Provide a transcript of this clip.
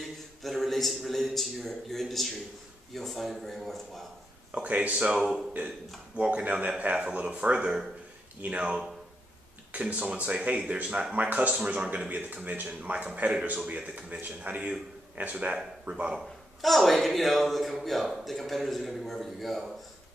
That are related to your industry, you'll find it very worthwhile. Okay, so walking down that path a little further, you know, couldn't someone say, hey, there's not, my customers aren't going to be at the convention, my competitors will be at the convention? How do you answer that rebuttal? Oh, well, you can, the competitors are going to be wherever you go.